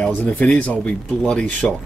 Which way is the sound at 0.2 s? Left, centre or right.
Centre.